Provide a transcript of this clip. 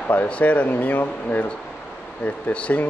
Padecer el mío, sin.